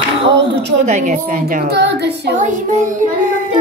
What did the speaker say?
Oldu çox. Bu da qəşəng oldu. Bu da qəşəng. Ay müəllimə.